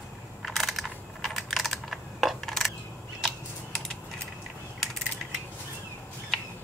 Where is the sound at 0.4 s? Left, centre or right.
Centre.